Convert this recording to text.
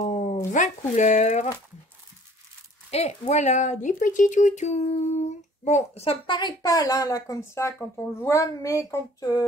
20 couleurs. Et voilà, des petits toutous. Bon, ça me paraît pas là, comme ça, quand on le voit, mais quand